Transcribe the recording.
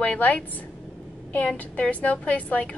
Lights, and There's No Place Like